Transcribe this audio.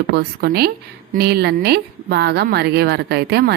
పోసుకొని నీళ్ళన్నీ బాగా మరిగే వరకు అయితే.